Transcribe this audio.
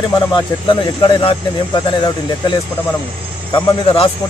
మనం ఆ చెట్లను ఎక్కడ నాటినాం ఏం కథ అనేది ఒకటి లెక్కలేసుకుంటే మనం కమ్మ మీద రాసుకుంటే.